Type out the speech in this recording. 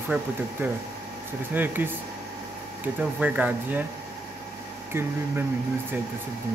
Vrai protecteur. C'est le Seigneur Christ qui est un vrai gardien, que lui-même nous aide dans cette.